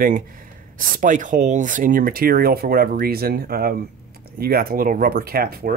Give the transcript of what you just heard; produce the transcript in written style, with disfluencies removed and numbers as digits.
Spike holes in your material for whatever reason, you got the little rubber cap for